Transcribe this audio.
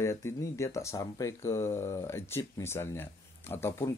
Ini dia tak sampai ke Egypt misalnya, ataupun.